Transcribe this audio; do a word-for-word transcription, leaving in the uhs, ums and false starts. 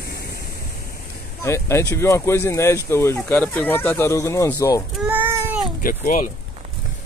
A gente viu uma coisa inédita hoje. O cara pegou uma tartaruga no anzol. Mãe. Quer cola?